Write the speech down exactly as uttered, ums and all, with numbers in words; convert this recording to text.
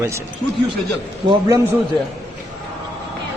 શું થયું સેજલ? પ્રોબ્લેમ શું છે?